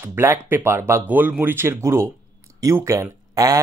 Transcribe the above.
Black pepper বা গোলমরিচের গুঁড়ো you can.